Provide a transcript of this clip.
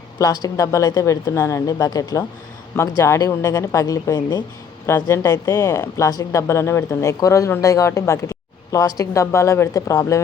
Plastic డబ్బాలు అయితే పెడుతున్నానండి బకెట్లో. మాకు జాడీ ఉండే కానీ పగిలిపోయింది. ప్రజెంట్ అయితే ప్లాస్టిక్ డబ్బాలోనే పెడుతున్నాను. ఎక్కువ రోజులు ఉండదు కాబట్టి బకెట్ ప్లాస్టిక్ డబ్బాలో పెడితే ప్రాబ్లం.